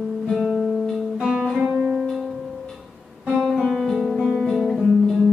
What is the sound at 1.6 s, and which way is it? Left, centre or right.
Music, right.